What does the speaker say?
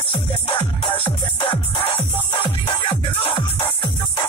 (no speech)